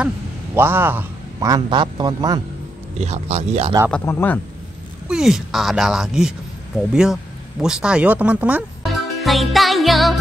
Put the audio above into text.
Wah, mantap teman-teman. Lihat lagi ada apa teman-teman. Wih, ada lagi mobil bus Tayo teman-teman. Hai Tayo.